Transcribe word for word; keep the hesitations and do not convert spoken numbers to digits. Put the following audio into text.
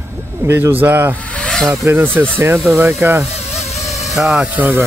Em vez de usar a trezentos e sessenta, vai com a, com a Action agora.